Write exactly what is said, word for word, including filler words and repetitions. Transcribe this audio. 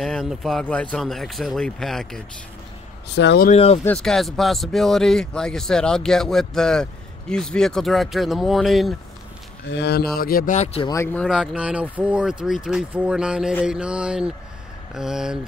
And the fog lights on the X L E package. So let me know if this guy's a possibility. Like I said, I'll get with the used vehicle director in the morning and I'll get back to you. Mike Murdock, nine oh four, three three four, nine eight eight nine. And